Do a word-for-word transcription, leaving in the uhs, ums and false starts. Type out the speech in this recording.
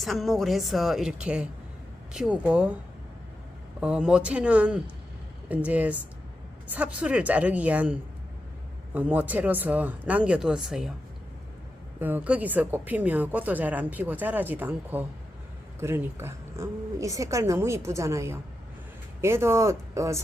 삽목을 해서 이렇게 키우고, 어, 모체는 이제 삽수를 자르기 위한 어, 모체로서 남겨두었어요. 어, 거기서 꽃 피면 꽃도 잘 안 피고 자라지도 않고 그러니까 어, 이 색깔 너무 이쁘잖아요. 얘도 어,